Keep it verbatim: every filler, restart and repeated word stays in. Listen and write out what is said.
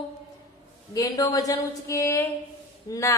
ગેંડો વજન ઉચકે? ના.